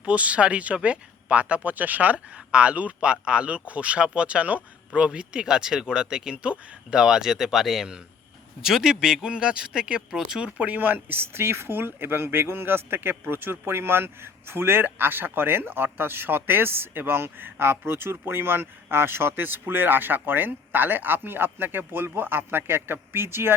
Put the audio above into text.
সার হিসাবে পাতা পচা সার, আলুর খোসা পচানো প্রভৃতি গাছের গোড়াতে কিন্তু দেওয়া যেতে পারে। যদি বেগুন গাছ থেকে প্রচুর পরিমাণ স্ত্রী ফুল এবং বেগুন গাছ থেকে প্রচুর পরিমাণ ফুলের আশা করেন, অর্থাৎ সতেজ এবং প্রচুর পরিমাণ সতেজ ফুলের আশা করেন, তাহলে আমি আপনাকে বলবো আপনাকে একটা পিজিআর।